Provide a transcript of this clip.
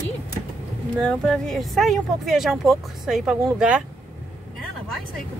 Não, pra sair um pouco, viajar um pouco, sair pra algum lugar. Ela vai sair com